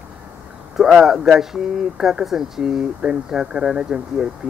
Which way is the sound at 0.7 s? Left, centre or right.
Centre.